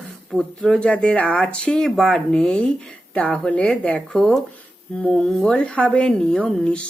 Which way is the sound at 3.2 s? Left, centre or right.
Left.